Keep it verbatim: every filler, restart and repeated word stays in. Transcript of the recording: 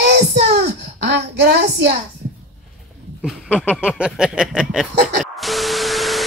Esa. Ah, gracias.